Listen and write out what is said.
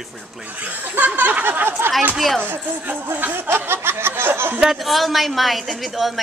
For your plane fare. I will. With all my might and with all my